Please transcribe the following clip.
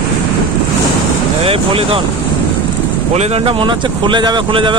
এই পলিথনটা মনে হচ্ছে খুলে যাবে খুলে যাবে।